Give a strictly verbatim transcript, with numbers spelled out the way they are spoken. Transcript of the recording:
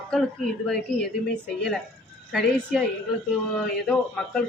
மக்களுக்கு இது வரைக்கும் எதுவுமே செய்யலை. கடைசியாக எங்களுக்கு ஏதோ மக்கள்.